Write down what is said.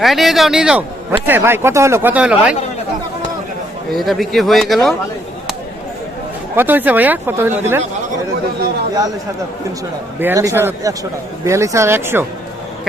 হ্যাঁ, নিয়ে যাও, নিয়ে যাও। হচ্ছে ভাই, কত হলো, কত হলো ভাই? এটা বিক্রি হয়ে গেল। কত হয়েছে ভাইয়া, কত হলো দিলেন? 42,300 টাকা। 42,000 100 টাকা। 42,100।